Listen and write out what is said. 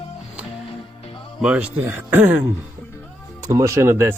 Бачите, у машини 10.